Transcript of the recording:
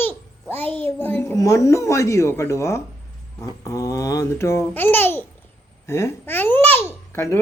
മണ്ണും വാരിയോ കടുവ? ആ, എന്നിട്ടോ? കടുവ.